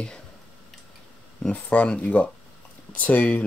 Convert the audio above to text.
In the front you got two